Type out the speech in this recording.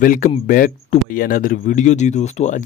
Welcome back to my another video. जी दोस्तों, अज।